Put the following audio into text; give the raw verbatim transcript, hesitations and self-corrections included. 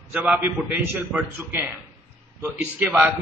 जब आप ये पोटेंशियल पढ़ चुके हैं तो इसके बाद।